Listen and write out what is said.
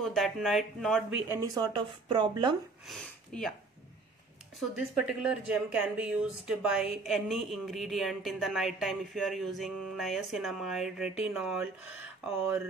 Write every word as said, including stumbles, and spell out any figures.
So that might not be any sort of problem. Yeah. So this particular gem can be used by any ingredient in the night time. If you are using niacinamide, retinol, or